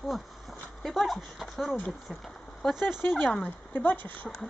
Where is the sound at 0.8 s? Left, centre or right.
Centre.